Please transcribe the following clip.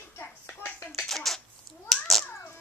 We've got to score some points. Whoa!